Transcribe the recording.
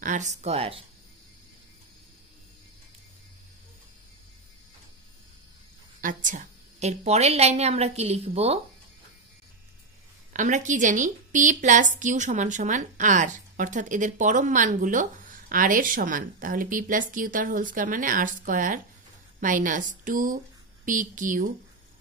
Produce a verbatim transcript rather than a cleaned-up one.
R square. আচ্ছা, এর পরের লাইনে আমরা কি লিখব? আমরা কি জানি P plus Q সমান সমান আর, অর্থাৎ এদের পরম মানগুলো আর এর সমান। তাহলে P plus Q তার হোল স্কয়ার মানে R square minus two P Q.